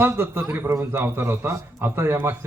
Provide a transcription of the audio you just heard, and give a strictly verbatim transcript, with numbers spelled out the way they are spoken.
दत्तात्रय प्रभूंचा अवतार होता. आता या मागच्या.